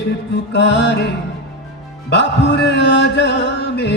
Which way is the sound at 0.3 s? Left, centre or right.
Left.